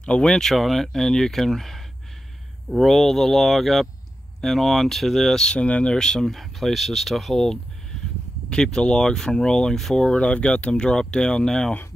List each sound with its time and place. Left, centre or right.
0.0 s speech: centre
2.8 s speech: centre; by 5.9 s left
5.9 s speech: centre
10.1 s speech: left